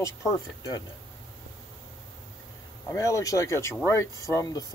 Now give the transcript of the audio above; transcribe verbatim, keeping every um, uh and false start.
Perfect, doesn't it? I mean, it looks like it's right from the